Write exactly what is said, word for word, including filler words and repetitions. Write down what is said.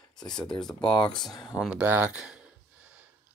As I said, there's the box on the back.